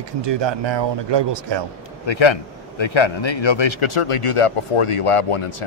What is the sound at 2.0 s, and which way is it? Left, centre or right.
Speech, left.